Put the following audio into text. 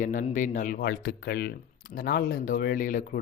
என் அன்பின் நல்வாழ்த்துக்கள். இந்த நாளில் இந்த வேளையில் கூட.